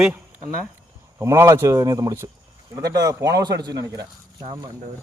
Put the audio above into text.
அண்ணா ரொம்ப நாள் ஆச்சு நேற்று முடிச்சு. கிட்டத்தட்ட போன வருஷம் அடிச்சுன்னு நினைக்கிறேன். ஆமாம், இந்த.